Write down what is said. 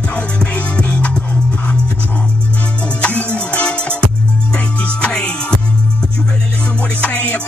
Don't make me go pop the trunk on you. Think he's playing. You better listen what he's saying.